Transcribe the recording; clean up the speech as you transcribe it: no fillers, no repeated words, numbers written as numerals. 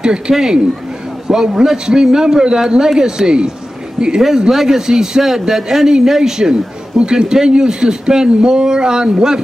King. Well, let's remember that legacy. His legacy said that any nation who continues to spend more on weapons